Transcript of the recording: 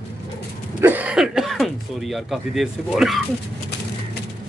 Sorry यार, काफ़ी देर से बोल।